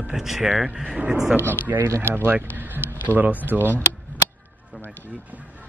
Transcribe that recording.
The chair, it's so comfy. I even have like the little stool for my feet.